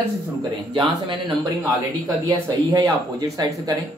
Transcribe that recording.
से शुरू करें, जहां से मैंने नंबरिंग ऑलरेडी कर दिया, सही है या अपोजिट साइड से करें।